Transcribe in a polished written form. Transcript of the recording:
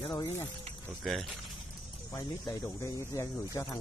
Cho tôi nha. Ok. Quay clip đầy đủ đi gửi cho thằng.